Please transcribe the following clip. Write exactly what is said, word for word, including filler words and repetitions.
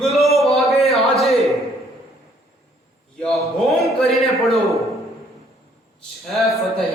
બિગલો વાગે આજે, યા હોમ કરીને પડો છે ફતેહ.